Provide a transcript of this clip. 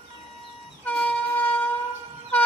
(no speech)